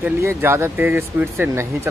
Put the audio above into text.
के लिए ज़्यादा तेज़ स्पीड से नहीं।